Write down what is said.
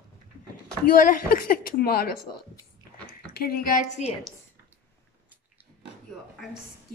Yo, that looks like tomato sauce. Can you guys see it? Yo, I'm scared.